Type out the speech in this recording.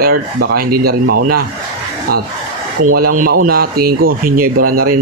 Earth, baka hindi na rin mauna. At kung walang mauna, tingin ko Ginebra na rin.